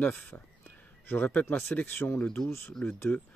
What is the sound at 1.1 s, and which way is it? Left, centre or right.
Speech, left.